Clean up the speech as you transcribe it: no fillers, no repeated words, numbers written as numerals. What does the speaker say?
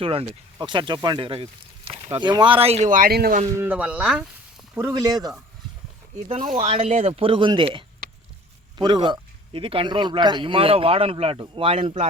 చూడండి ఒకసారి చెప్పండి రైతు. ఇమారా ఇది వాడినందువల్ల పురుగు లేదు. ఇతను వాడలేదు, పురుగు ఉంది. పురుగు. ఇది కంట్రోల్ ప్లాట్, ఇమారా వాడని ప్లాట్. వాడిన ప్లాట్.